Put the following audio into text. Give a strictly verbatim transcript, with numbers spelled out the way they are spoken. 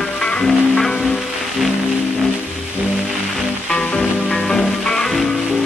(no speech)